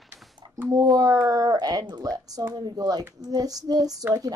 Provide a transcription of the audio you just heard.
more and less. So maybe go like this, so I can